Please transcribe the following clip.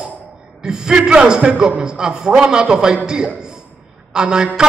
The federal and state governments have run out of ideas and are.